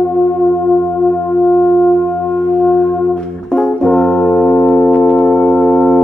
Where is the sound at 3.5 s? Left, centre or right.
Centre; by 5.1 s left.